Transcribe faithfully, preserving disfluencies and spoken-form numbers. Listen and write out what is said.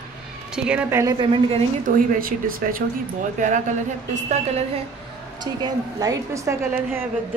ठीक है ना। पहले पेमेंट करेंगे तो ही बेडशीट डिस्पैच होगी। बहुत प्यारा कलर है, पिस्ता कलर है, ठीक है, लाइट पिस्ता कलर है विद।